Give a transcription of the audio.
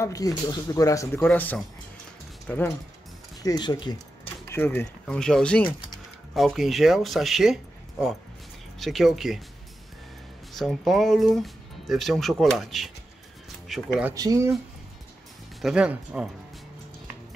Aqui, decoração, decoração. Tá vendo? O que é isso aqui? Deixa eu ver. É um gelzinho? Álcool em gel, sachê. Ó. Isso aqui é o quê? São Paulo. Deve ser um chocolate. Chocolatinho. Tá vendo? Ó.